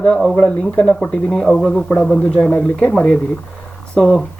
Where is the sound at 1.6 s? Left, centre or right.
Centre.